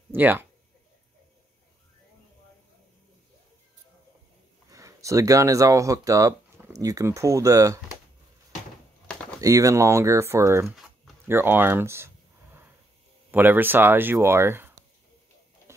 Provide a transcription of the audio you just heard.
Yeah. So the gun is all hooked up. You can pull the even longer for your arms, whatever size you are.